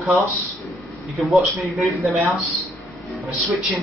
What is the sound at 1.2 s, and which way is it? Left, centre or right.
Speech, centre.